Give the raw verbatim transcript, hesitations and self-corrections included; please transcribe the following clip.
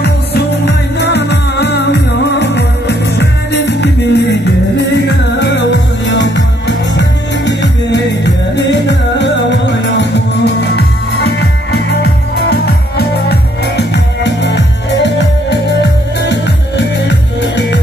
Olsun kaynanam yaman, senin gibi geline vay aman, senin gibi geline vay aman.